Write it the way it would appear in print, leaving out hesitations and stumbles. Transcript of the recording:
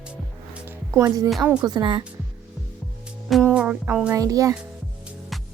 กวนจริงๆ เอ้าโฆษณา เอาไงดีอะ